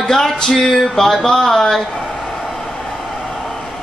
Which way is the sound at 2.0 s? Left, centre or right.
Centre.